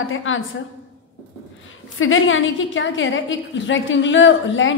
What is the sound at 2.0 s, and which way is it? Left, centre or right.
A woman's voice, left.